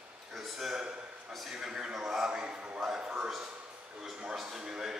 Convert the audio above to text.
Good sit. I see even here in the lobby for why at first it was more stimulated.